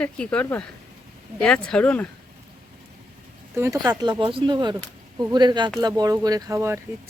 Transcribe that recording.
কি করবা, এ ছাড়ো না, তুমি তো কাতলা পছন্দ করো, পুকুরের কাতলা বড় করে খাবার ইচ্ছা।